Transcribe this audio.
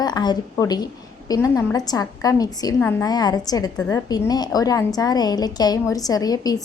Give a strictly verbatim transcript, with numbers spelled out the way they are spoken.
അരിപ്പൊടി, പിന്നെ നമ്മുടെ ചക്ക മിക്സിയിൽ നന്നായി അരച്ചെടുത്തത്, പിന്നെ ഒരു അഞ്ചാറ് ഏലക്കായും ഒരു ചെറിയ പീസ്.